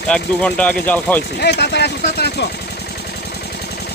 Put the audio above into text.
1-2 ঘন্টা আগে জাল খাওয়াইছি। এই তাড়াতাড়ি আসো, তাড়াতাড়ি আসো।